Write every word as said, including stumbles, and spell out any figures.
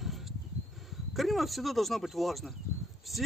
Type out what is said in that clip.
Корневая всегда должна быть влажная. Все.